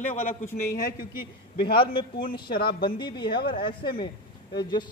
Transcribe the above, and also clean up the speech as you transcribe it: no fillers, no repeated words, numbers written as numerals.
वाला कुछ नहीं है, क्योंकि बिहार में पूर्ण शराबबंदी भी है और ऐसे में जो।